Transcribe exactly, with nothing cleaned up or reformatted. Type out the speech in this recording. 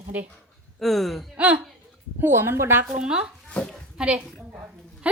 เด้ เออ เออ หัวมันบ่ดักลงเนาะ ฮะเด้